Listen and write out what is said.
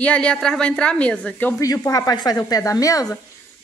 E ali atrás vai entrar a mesa. Que eu pedi pro rapaz fazer o pé da mesa.